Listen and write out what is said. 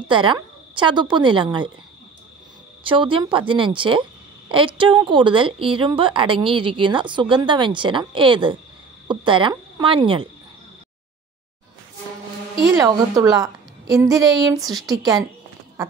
ഉത്തരം ചതുപ്പുനിലങ്ങൾ. ചോദ്യം 15. ഏറ്റവും കൂടുതൽ ഇരുമ്പ് അടങ്ങിയിരിക്കുന്ന സുഗന്ധവ്യഞ്ജനം ഏത്? ഉത്തരം മഞ്ഞൾ. ഈ ലോകത്തുള്ള എന്തിനേയും സൃഷ്ടിക്കാൻ.